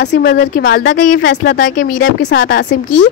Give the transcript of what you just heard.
आसिम अज़हर की वालदा का ये फैसला था कि मीरब के साथ आसिम की।